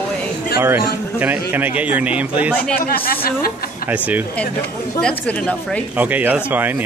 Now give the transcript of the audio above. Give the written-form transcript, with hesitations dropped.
All right. Can I get your name, please? My name is Sue. Hi, Sue. And that's good enough, right? Okay, yeah, that's fine.